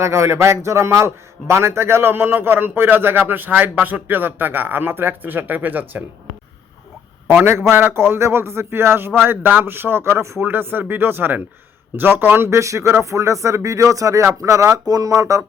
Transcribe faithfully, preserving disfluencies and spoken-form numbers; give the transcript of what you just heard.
টাকা হইলে বা এক জোড়া মাল বানাইতে গেল মনে করেন পয়রা জায়গা আপনার ষাট বাষট্টি হাজার টাকা, আর মাত্র একত্রিশ হাজার টাকা পেয়ে যাচ্ছেন। অনেক ভাইরা কল দিয়ে বলতেছে, পিয়াস ভাই, দাম সহকারে ফুল ড্রেসের ভিডিও ছাড়েন। যখন বেশি করে ফুল ড্রেসের ভিডিও ছাড়ি, আপনারা কোন মালটার